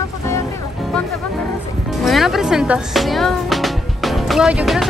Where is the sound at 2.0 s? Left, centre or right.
Centre.